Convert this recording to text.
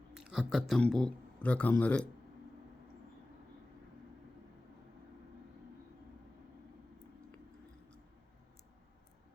Hakikaten bu rakamları.